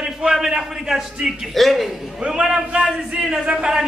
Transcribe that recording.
Before amene afunika achitike. Uyu mwana mkazi zina zakhala.